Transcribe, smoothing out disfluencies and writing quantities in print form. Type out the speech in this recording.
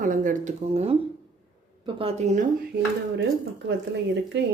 அளந்து எடுத்துக்கோங்க. இப்போ பார்த்தீங்கன்னா இந்த ஒரு பக்குவத்தில் இருக்குது.